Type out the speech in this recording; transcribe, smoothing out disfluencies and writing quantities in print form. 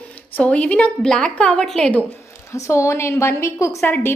So ఇవి నాకు black కావట్లేదు. సో నేను 1 వీక్ ఒకసారి డీప్